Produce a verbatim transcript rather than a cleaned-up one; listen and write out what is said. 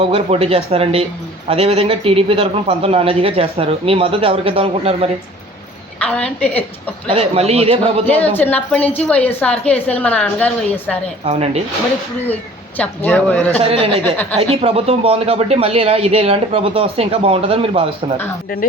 బాబు గారు పోటీ చేస్తున్నారండి. అదేవిధంగా టీడీపీ తరఫున పంతం నానాజీ గారు చేస్తున్నారు. మీ మద్దతు ఎవరికి ఇద్దాం అనుకుంటున్నారు మరి? అలాంటి అదే మళ్ళీ ఇదే ప్రభుత్వం. నేను చిన్నప్పటి నుంచి వైఎస్ఆర్కి వేసాను, మా నాన్నగారు వైఎస్ఆరే. అవునండి. మరి ఇప్పుడు చెప్ప సరేలేండి. అయితే అయితే ఈ ప్రభుత్వం బాగుంది కాబట్టి మళ్ళీ ఇలా ఇదే ఇలాంటి ప్రభుత్వం వస్తే ఇంకా బాగుంటుందని మీరు భావిస్తున్నారు. ఏంటండి?